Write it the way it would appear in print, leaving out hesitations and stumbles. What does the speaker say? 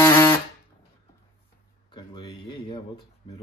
Как бы ей я вот беру.